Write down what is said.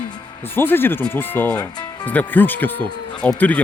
그래서 소세지를 좀 줬어. 그래서 내가 교육시켰어. 엎드리게.